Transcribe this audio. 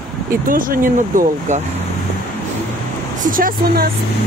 И тоже ненадолго. Сейчас у нас